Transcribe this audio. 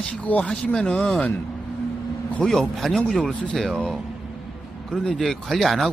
하시고 하시면은 거의 반영구적으로 쓰세요. 그런데 이제 관리 안 하고.